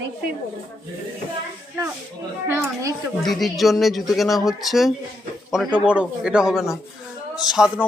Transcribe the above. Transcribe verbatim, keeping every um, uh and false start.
অনেকটাই বড় না? হ্যাঁ, অনেকটা বড়। দিদির জন্য জুতো কেনা হচ্ছে, অনেকটা বড়, এটা হবে না। সাত নম্বর।